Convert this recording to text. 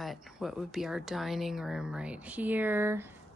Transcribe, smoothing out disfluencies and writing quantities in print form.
What would be our dining room right here.